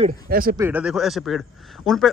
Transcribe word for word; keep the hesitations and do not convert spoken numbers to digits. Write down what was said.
पेड़, ऐसे पेड़ है देखो, ऐसे पेड़, उन पे।